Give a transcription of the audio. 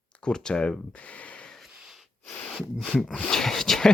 Kurczę.